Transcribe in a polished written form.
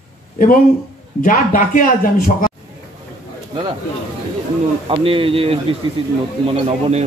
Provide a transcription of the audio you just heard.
এবং যার ডাকে আজ আমি সকাল। দাদা, আপনি এই যে এসবিসিসি মানে নবনির্মাণ।